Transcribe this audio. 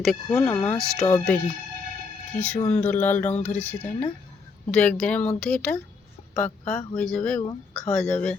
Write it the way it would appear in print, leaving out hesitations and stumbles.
দেখুন আমার স্ট্রবেরি কি সুন্দর লাল রং ধরেছে, তাই না? দু একদিনের মধ্যে এটা পাকা হয়ে যাবে এবং খাওয়া যাবে।